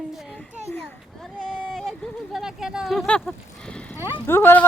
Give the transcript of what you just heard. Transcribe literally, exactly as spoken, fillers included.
আরে এই দুপুরবেলা কেন? দুপুর।